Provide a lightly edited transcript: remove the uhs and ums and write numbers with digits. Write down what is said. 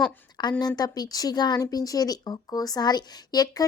అన్నంత పిచ్చిగా అనిపించేది ఒక్కోసారి. ఎక్కడ.